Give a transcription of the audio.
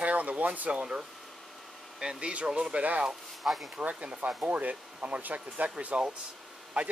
Hair on the one cylinder, and these are a little bit out. I can correct them if I bored it. I'm going to check the deck results. I